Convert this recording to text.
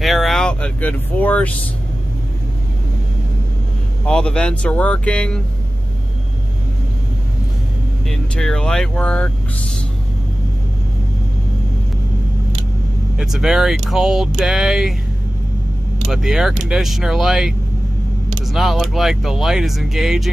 Air out at good force. All the vents are working. Interior light works. It's a very cold day, but the air conditioner light does not look like the light is engaging.